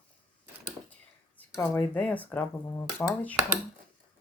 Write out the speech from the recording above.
Цікава ідея з крабовими паличками.